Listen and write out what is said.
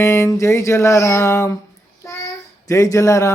Jay Jalaram, Jay Jalaram.